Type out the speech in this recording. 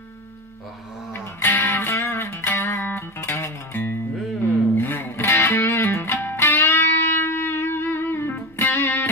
ああ。うん。